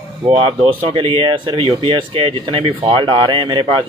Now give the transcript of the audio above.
वो आप दोस्तों के लिए है। सिर्फ यूपीएस के जितने भी फॉल्ट आ रहे हैं मेरे पास।